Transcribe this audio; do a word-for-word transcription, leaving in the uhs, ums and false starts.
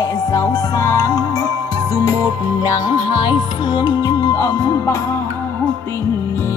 Giàu sang, dù một nắng hai sương nhưng ấm bao tình.